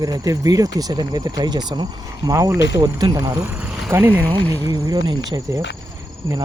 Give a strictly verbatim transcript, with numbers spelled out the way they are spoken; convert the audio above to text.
అయితే వీడియో తీసేదానికి అయితే ట్రై చేస్తాను. మా వాళ్ళు అయితే వద్దంటున్నారు, కానీ నేను మీకు ఈ వీడియో నుంచి అయితే నేను.